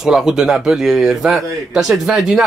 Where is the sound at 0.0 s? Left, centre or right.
Centre.